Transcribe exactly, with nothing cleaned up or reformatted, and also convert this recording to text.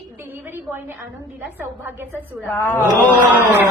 Delivery बॉयने आणून दिला सौभाग्याचा चुडा.